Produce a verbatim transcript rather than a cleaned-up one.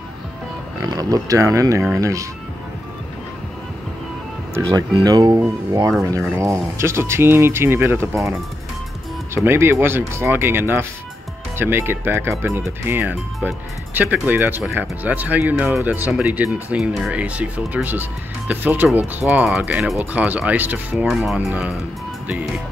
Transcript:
And I'm gonna look down in there, and there's, there's like no water in there at all. Just a teeny, teeny bit at the bottom. So maybe it wasn't clogging enough to make it back up into the pan, but typically that's what happens. That's how you know that somebody didn't clean their A C filters, is the filter will clog and it will cause ice to form on the, the